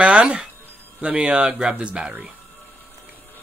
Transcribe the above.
Man, let me grab this battery.